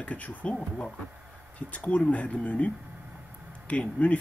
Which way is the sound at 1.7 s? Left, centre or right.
Left.